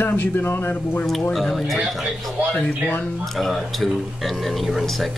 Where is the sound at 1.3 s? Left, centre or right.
Centre.